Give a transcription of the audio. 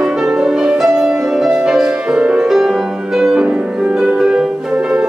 (no speech)